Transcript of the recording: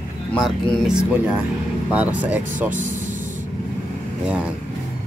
Marking mismo niya para sa exhaust. Ayan.